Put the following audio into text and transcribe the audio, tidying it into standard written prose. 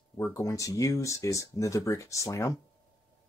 We're going to use is Netherbrick Slam.